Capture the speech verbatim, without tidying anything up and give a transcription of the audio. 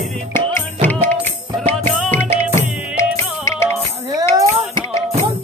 Radhe.